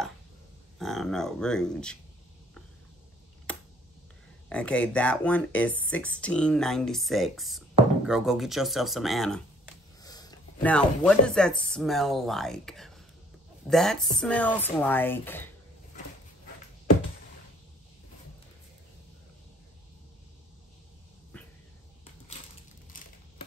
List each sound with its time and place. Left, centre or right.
0.7 s speech: centre
4.5 s speech: centre
10.0 s speech: centre
22.9 s crushing: left